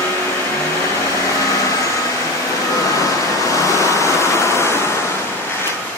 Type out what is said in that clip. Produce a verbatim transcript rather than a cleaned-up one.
(no speech)